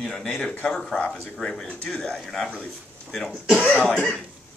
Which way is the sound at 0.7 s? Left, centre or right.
Centre.